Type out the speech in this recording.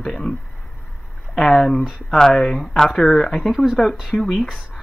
Bitten. And after, I think it was about 2 weeks,